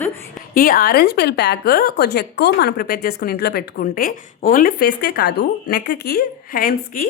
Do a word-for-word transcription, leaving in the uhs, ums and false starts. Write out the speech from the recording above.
ఈ orange peel pack కొంచెం ఎక్కువ మనం ప్రిపేర్ చేసుకుని ఇంట్లో పెట్టుకుంటే ఓన్లీ ఫేస్కే కాదు, నెక్కి, హ్యాండ్స్కి.